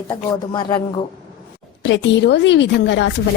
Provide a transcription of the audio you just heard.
గోధుమ రంగు. ప్రతిరోజు ఈ విధంగా రాశి.